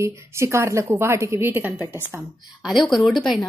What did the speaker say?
షికార్లకు వాటికి వీటికి అని పెట్టేస్తాము. అదే ఒక రోడ్డు పైన.